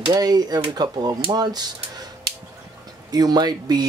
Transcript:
Day, every couple of months, you might be